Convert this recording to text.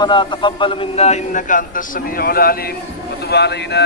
ربنا تقبل منا إنك أنت السميع العليم وتب علينا.